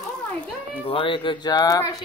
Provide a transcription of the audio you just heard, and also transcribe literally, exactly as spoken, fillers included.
Oh my goodness. Gloria, good job.